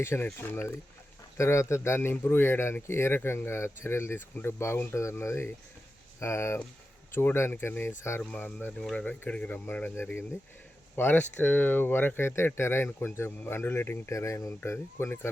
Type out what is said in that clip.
ఎట్లున్నది, తర్వాత దాన్ని ఇంప్రూవ్ చేయడానికి ఏ రకంగా చర్యలు తీసుకుంటే బాగుంటుంది అన్నది చూడడానికని సార్ మా అందరిని కూడా ఇక్కడికి రమ్మనడం జరిగింది. ఫారెస్ట్ వరకు అయితే టెరైన్ కొంచెం అండులేటింగ్ టెరైన్ ఉంటుంది. కొన్ని.